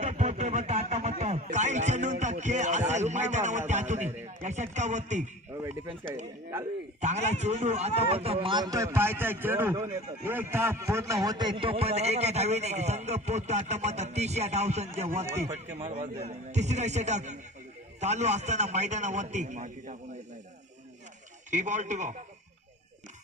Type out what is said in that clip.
पोहोचतोय आता मात्र काही चेंडूंचा खेळ असेल मैदानावरती अजूनही या षटकावरती. डिफेन्स काय? चांगला चेंडू आता मात्र मारतोय, पाहायचा चेंडू. एक धाव पूर्ण होते तो पण एका धावेने संघ पोहोचतो आता मात्र 30 या धावसंख्येवरती. तिसरं षटक चालू असताना मैदानावरती. 3 ball to go.